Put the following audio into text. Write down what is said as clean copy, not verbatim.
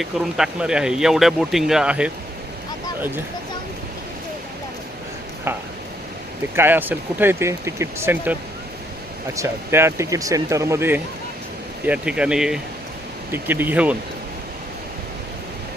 करून टाकणारे आहे. एवढ्या बोटिंग आहेत. आता आपण तिथं जाऊन तिकीट घ्यायला लागेल. हां, ते काय असेल, कुठे आहे ते तिकीट सेंटर? अच्छा, त्या तिकीट सेंटरमध्ये या ठिकाणी तिकीट घेऊन.